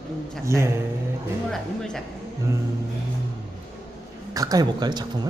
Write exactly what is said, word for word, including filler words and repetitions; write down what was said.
작가예요. 예. 인물, 인물 작가. 음. 가까이 볼까요, 작품을?